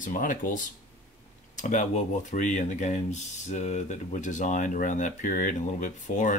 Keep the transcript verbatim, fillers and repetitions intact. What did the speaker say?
Some articles about World War Three and the games uh, that were designed around that period and a little bit before.